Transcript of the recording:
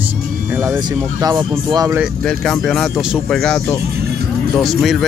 En la 18ª puntuable del campeonato Super Gato 2020.